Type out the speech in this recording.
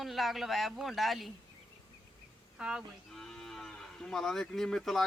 लागलं बाया, बोंड आली. हा बाई. तुम्हाला एक निमित्त.